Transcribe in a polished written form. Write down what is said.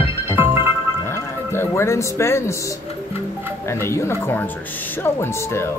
All right, they're winning spins. And the unicorns are showing still.